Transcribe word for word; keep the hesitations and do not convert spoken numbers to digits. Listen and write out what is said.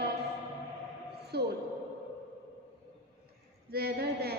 Of soul rather than.